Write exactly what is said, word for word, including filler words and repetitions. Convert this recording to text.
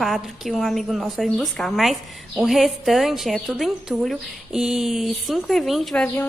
Quadro que um amigo nosso vai buscar, mas o restante é tudo entulho e cinco e vinte vai vir um.